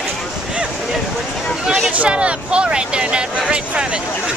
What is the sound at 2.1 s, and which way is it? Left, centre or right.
Speech, right.